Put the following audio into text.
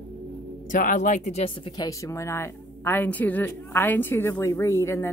So I like the justification when I intuitively read and then